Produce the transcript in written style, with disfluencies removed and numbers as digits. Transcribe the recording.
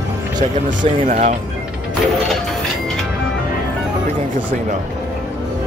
Checking the scene out. Freaking casino.